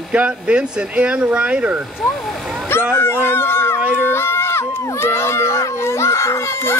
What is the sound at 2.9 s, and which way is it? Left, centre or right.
Speech, left.